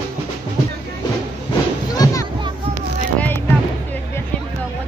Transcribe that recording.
मैं आपको स्वीट।